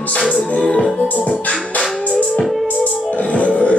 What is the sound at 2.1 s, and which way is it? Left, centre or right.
Music, left.